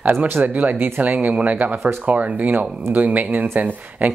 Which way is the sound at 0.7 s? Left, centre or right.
Right.